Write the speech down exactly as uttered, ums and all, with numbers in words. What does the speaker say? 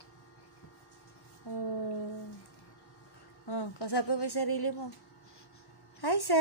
Oh. Oh, kausapin mo yung sarili mo. Hi, Sir.